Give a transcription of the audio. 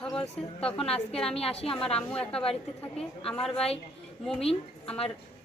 বলছে। তখন আজকের আমি আসি, আমার আম্মু একা বাড়িতে থাকে, আমার ভাই মুমিন, আমার।